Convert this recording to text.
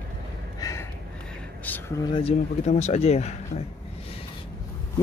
Astagfirullahaladzim, apa kita masuk aja ya?